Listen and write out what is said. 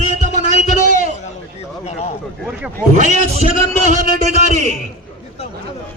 ప్రియతమ నాయకుడు వైఎస్ జగన్మోహన్ రెడ్డి గారి.